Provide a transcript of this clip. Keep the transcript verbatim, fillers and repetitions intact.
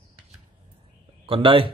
Còn đây.